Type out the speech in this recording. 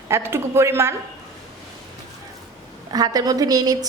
এতটুকু পরিমাণ হাতের মধ্যে নিয়ে নিচ্ছি।